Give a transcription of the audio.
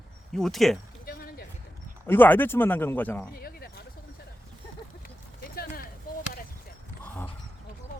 이거 어떻게 해? 김장하는지 알겠다. 이거 알배추만 남겨놓은 거잖아. 아니, 여기다 바로 소금 쳐라. 배추 하나 뽑아봐라, 직접. 아. 뽑아.